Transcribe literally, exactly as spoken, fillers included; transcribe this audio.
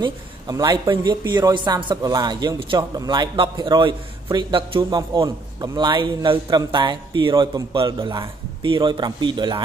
នេះតម្លៃពេញវាពីររយសាមសិបដុល្លារយើងបញ្ចុះតម្លៃដប់ភាគរយ free ដឹកជូនបងប្អូនតម្លៃនៅត្រឹមតែពីររយប្រាំពីរដុល្លារពីររយប្រាំពីរដុល្លារ។